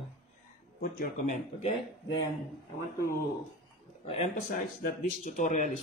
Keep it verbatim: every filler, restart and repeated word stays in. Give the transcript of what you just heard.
Put your comment, okay? Then I want to emphasize that this tutorial is